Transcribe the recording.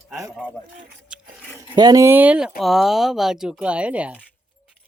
ફેનિલ, આ બાજુ કો આવ્યો લ્યા.